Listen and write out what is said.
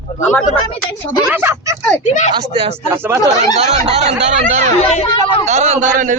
আমার তো আস্তে আস্তে আস্তে, দাঁড়ান দাঁড়ান দাঁড়ান দাঁড়ান দাঁড়ান দাঁড়ান দাঁড়ান।